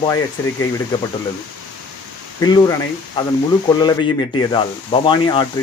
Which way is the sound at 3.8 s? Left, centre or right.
Centre.